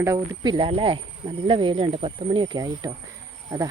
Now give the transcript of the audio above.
ഉതുപ്പില്ല അല്ലേ? നല്ല വെയിലുണ്ട്. 10 മണിയൊക്കെ ആയിട്ടോ. അതാ.